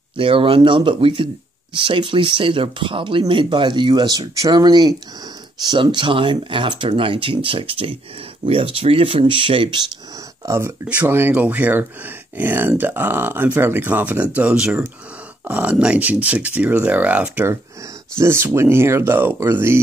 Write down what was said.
They are unknown, but we could safely say they're probably made by the U.S. or Germany sometime after 1960. We have three different shapes of triangle here, and I'm fairly confident those are 1960 or thereafter. This one here, though, or these.